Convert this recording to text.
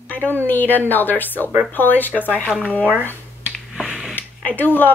I don't need another silver polish because I have more. I do love